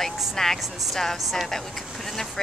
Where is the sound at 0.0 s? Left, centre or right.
Centre.